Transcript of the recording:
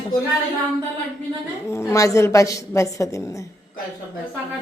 মাইজেল বাইসা দিম না।